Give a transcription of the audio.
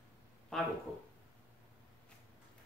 Bible quote.